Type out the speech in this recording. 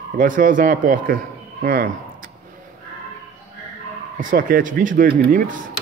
Agora você vai usar uma porca, uma soquete 22 milímetros.